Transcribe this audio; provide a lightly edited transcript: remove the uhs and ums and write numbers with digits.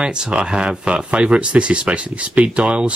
I have favorites. This is basically speed dials.